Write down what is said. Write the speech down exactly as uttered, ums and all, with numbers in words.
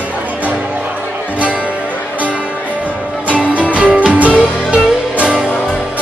(no speech)